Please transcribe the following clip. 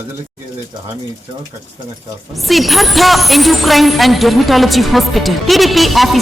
ప్రజలకి ఏదైతే హామీ ఇచ్చామో ఖచ్చితంగా చేస్తాం. Siddhartha Endocrine and Dermatology Hospital, TDP office.